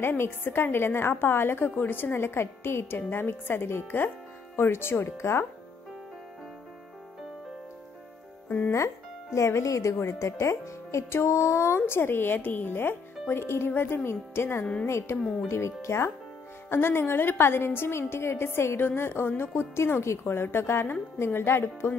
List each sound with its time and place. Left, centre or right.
0.0 s a woman's voice: left
8.5 s speech: left
8.7 s a woman's voice: left
16.6 s a woman's voice: left